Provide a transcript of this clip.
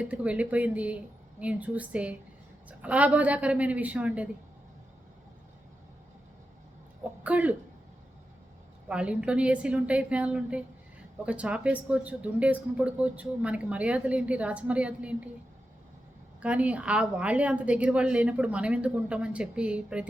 ఎత్తుకు వెళ్ళిపోయింది. నేను చూస్తే చాలా బాధాకరమైన విషయం అండి అది. ఒక్కళ్ళు వాళ్ళ ఇంట్లోనే ఏసీలు ఉంటాయి, ఫ్యాన్లు ఉంటాయి, ఒక చాప వేసుకోవచ్చు, దుండేసుకుని పడుకోవచ్చు. మనకి మర్యాదలు ఏంటి, రాచమర్యాదలు ఏంటి? కానీ ఆ వాళ్ళే అంత దగ్గర వాళ్ళు లేనప్పుడు మనం ఎందుకు ఉంటామని చెప్పి ప్రతి